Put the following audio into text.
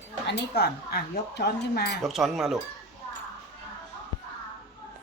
อันนี้ก่อน อ่ะ ยกช้อนขึ้นมา ยกช้อนมาลูก